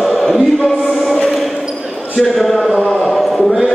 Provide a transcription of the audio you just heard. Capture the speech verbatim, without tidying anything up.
Lygos čempionato nugalėtojas.